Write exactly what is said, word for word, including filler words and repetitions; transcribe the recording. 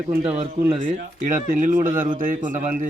కొంత వర్క్ ఉన్నది. ఇక్కడ పెళ్లిళ్ళు కూడా జరుగుతాయి కొంతమంది.